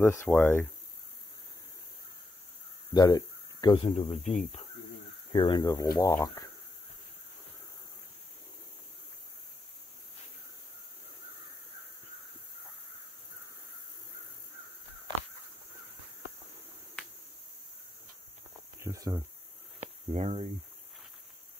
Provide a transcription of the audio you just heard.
This way, that it goes into the deep here into the loch. Just a very